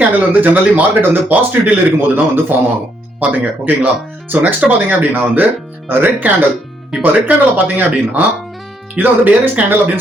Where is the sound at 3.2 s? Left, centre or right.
Right.